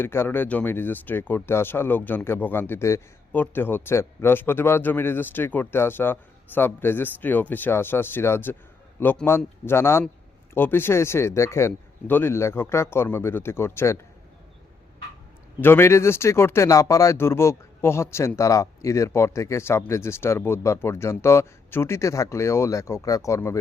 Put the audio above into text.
কারণে জমি রেজিস্ট্রি করতে আসা লোকজনকে ভোগান্তিতে পড়তে হচ্ছে। বৃহস্পতিবার জমি রেজিস্ট্রি করতে আসা সাব রেজিস্ট্রি অফিসে আসা সিরাজ লোকমান জানান, অফিসে এসে দেখেন দলিল লেখকরা কর্মবিরতি করছেন। জমি রেজিস্ট্রি করতে না পারায় দুর্ভোগ পোহাচ্ছেন তারা। ঈদের পর থেকে সাব রেজিস্ট্রার বুধবার পর্যন্ত ছুটিতে থাকলেও লেখকরা কর্মবিরতি।